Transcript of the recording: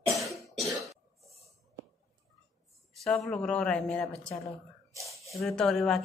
सब लोग रो रहा है, मेरा बच्चा लोग। Rito riwa.